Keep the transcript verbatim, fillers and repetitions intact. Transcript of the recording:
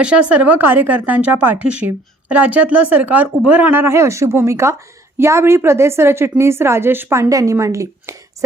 अशा सर्व कार्यकर्त्यांच्या पाठीशी राज्यातलं सरकार उभं राहणार आहे, अशी भूमिका यावेळी प्रदेश सरचिटणीस राजेश पांडे यांनी मांडली.